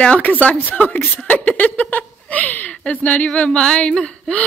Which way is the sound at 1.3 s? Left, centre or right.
Left.